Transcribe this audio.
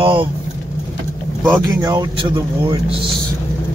Bugging out to the woods.